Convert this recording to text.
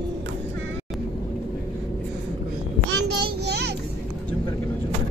And yes.